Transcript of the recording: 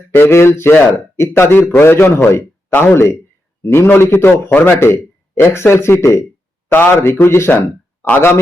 Table, chair ইত্যাদির প্রয়োজন হয়, তাহলে নিম্নলিখিত ফরম্যাটে এক্সেল শিটে তার রিকুইজিশন আগামী।